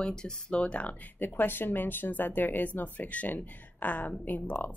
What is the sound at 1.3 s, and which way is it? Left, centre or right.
Speech, left.